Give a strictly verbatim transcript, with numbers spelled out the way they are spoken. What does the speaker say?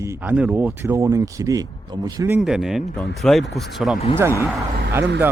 이 안으로 들어오는 길이 너무 힐링되는 그런 드라이브 코스처럼 굉장히 아름다운.